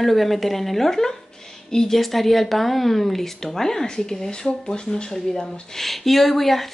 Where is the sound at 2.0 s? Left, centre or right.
Centre; by 5.2 s left.